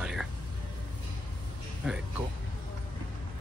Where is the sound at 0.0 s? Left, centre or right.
Centre.